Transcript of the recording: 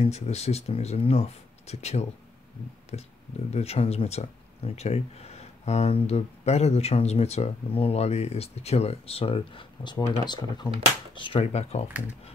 Into the system is enough to kill the transmitter, okay? And the better the transmitter, the more likely it is to kill it. So that's why that's going to come straight back off. And